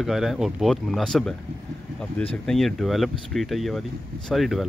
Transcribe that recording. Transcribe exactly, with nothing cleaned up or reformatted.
घर है और बहुत मुनासिब है। आप देख सकते हैं ये डेवलप स्ट्रीट है, ये वाली सारी डेवलप।